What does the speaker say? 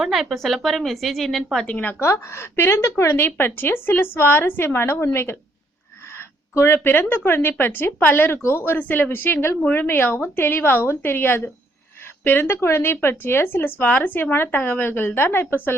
நான் இப்போ சொல்ல போகிற மெசேஜ் என்னன்னு பார்த்தீங்கன்னாக்கா, பிறந்த குழந்தை பற்றிய சில சுவாரஸ்யமான உண்மைகள். பிறந்த குழந்தை பற்றி பலருக்கும் ஒரு சில விஷயங்கள் முழுமையாகவும் தெளிவாகவும் தெரியாது. பிறந்த குழந்தை பற்றிய சில சுவாரஸ்யமான தகவல்கள் தான் நான் இப்போ சொல்ல.